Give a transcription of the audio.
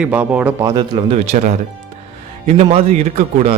பாபாவோட பாதத்தில் வந்து வச்சிடறாரு. இந்த மாதிரி இருக்கக்கூடாது.